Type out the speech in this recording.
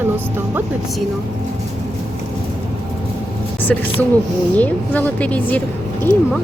В одну ціну. Сир сулугуні, золотий резерв і.